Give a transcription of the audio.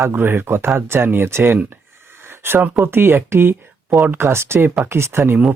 আগ্রহের কথা জানিয়েছেন। সম্প্রতি একটি পডকাস্টে পাকিস্তানি।